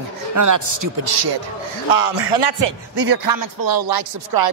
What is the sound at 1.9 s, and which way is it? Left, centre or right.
Speech, right.